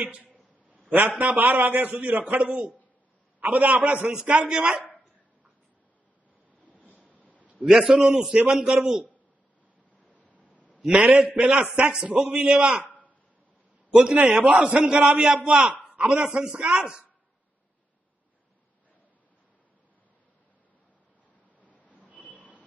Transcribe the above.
રાતના 12 વાગ્યા સુધી રખડવું, આ બધા આપણા સંસ્કાર કહેવાય? વ્યસનોનું સેવન કરવું, મેરેજ પહેલા સેક્સ ભોગવી લેવા, કોઈકને એબોર્શન કરાવી આપવા, આ બધા સંસ્કાર?